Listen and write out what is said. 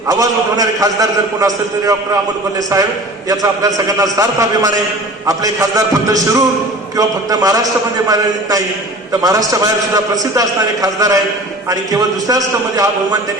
आवाज उठवणारे खासदार जर कोण असेल तरी डॉक्टर अमोल कोल्हे साहेब, याचा आपल्या सगळ्यांना सार्थ अभिमान आहे. आपले खासदार फक्त शिरूर किंवा फक्त महाराष्ट्रामध्ये मर्यादित नाही, तर महाराष्ट्राबाहेर सुद्धा प्रसिद्ध असणारे खासदार आहेत आणि केवळ दुसऱ्याच मध्ये हा बहुमान त्यांनी.